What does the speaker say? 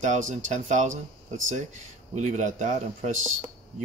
10,000, let's say. We leave it at that and press.